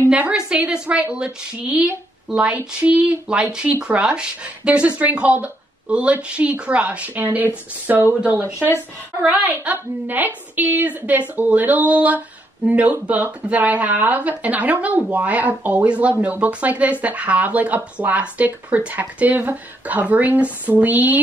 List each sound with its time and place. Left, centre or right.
0.1 s a woman's voice: centre
9.4 s speech: right